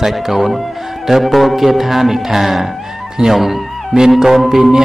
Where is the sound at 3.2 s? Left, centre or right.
Right.